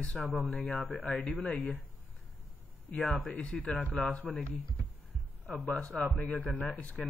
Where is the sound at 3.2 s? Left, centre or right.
Left.